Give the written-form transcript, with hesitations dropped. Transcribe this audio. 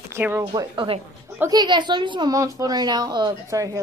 The camera real quick. Okay. Okay, guys, so I'm using my mom's phone right now. Sorry, here.